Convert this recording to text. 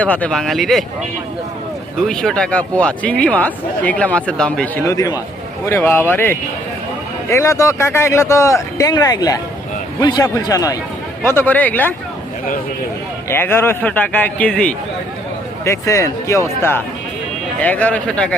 ভাতে বাঙালি রে। 200 টাকা পোয়া চিংড়ি মাছ। এগুলা মাছের দাম বেশি, নদীর মাছ। ওরে বাবা রে, এগুলা তো কাকা, এগুলা তো ট্যাংরা, এগুলা গুলশা ফুলসা নয়। কত করে এগুলা? 1100 টাকা কেজি। দেখছেন কি অবস্থা, 1100 টাকা।